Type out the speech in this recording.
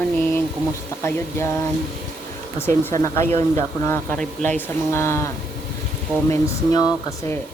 Morning, kumusta kayo dyan? Pasensya na kayo, hindi ako nakaka-reply sa mga comments nyo kasi.